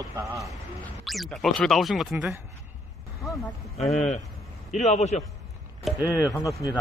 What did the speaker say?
어, 저기 나오신 것 같은데? 어, 맞지. 예. 이리 와보시오. 예, 반갑습니다.